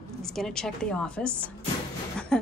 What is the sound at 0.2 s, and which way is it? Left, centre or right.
A woman's voice, centre.